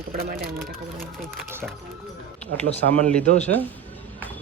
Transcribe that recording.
કપડા માટે, આ મોટા કપડા માટે. આટલો સામાન લીધો છે.